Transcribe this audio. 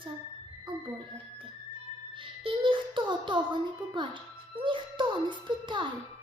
Обоє рти. І ніхто того не побачить, ніхто не спитає.